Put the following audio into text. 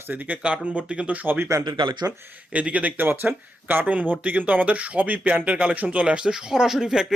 এদিকে কার্টুন ভর্তি কিন্তু সবই প্যান্টের কালেকশন। এদিকে দেখতে পাচ্ছেন কার্টুন ভর্তি কিন্তু আমাদের সবই প্যান্টের কালেকশন চলে আসছে সরাসরি ফ্যাক্টরি।